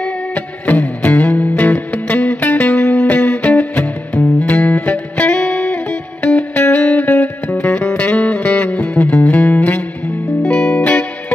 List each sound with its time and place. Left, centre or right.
0.0 s music: left
10.4 s music: centre